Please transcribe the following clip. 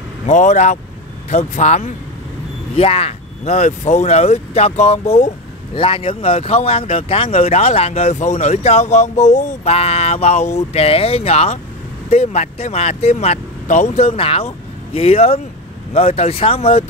Ngộ độc thực phẩm và người phụ nữ cho con bú là những người không ăn được cá ngừ, đó là người phụ nữ cho con bú, bà bầu, trẻ nhỏ, tim mạch, cái mà tim mạch, tổn thương não, dị ứng, người từ 60.